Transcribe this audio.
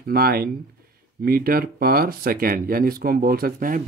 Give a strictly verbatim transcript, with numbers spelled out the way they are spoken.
nine metre per second, यानी इसको हम बोल सकते हैं।